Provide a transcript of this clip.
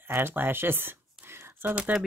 eyelashes. So I thought that'd be